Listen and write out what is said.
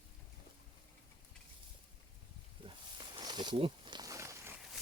ใส่ถุง